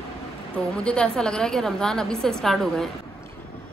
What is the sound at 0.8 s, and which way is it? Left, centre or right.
A woman's voice, centre.